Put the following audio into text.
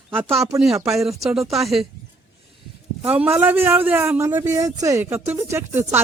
आता आपण ह्या पायऱ्या चढत आहे. अहो, मला बी येऊ द्या, मला बी यायचंय. का तुम्ही एकटे चाल?